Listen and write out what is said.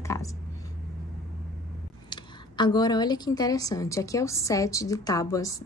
Casa. Agora, olha que interessante, aqui é o set de tábuas.